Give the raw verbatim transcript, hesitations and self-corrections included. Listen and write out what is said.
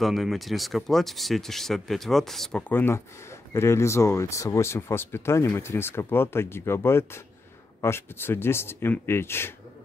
Данной материнской плате все эти шестьдесят пять ватт спокойно реализовываются. восемь фаз питания, материнская плата Gigabyte эйч пятьсот десять эм эйч.